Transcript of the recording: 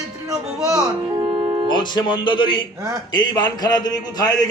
তৃণভুবন। বলছে মন্দোদরী, হ্যাঁ। এই বানখানা তুমি কোথায়?